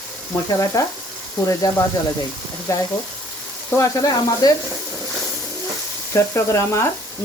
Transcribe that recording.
মশলাটা পুড়ে যায় বা জ্বলে যায়। আচ্ছা, যাই হোক, তো আসলে আমাদের চট্টগ্রাম আর।